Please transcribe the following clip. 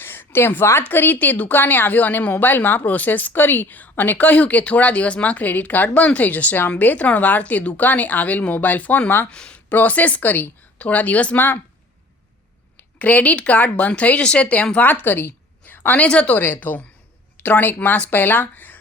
તેમ વાત કરી તે દુકાને આવ્યો અને મોબાઈલમાં પ્રોસેસ કરી અને કહ્યું કે થોડા દિવસમાં ક્રેડિટ કાર્ડ બંધ થઈ જશે. આમ બે ત્રણ વાર તે દુકાને આવેલ મોબાઈલ ફોનમાં પ્રોસેસ કરી થોડા દિવસમાં ક્રેડિટ કાર્ડ બંધ થઈ જશે તેમ વાત કરી અને જતો રહેતો. ત્રણેક માસ પહેલાં.